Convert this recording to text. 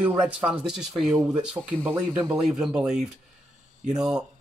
You Reds fans, this is for you that's fucking believed and believed and believed. You know,